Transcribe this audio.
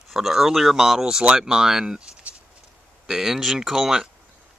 For the earlier models like mine, the engine coolant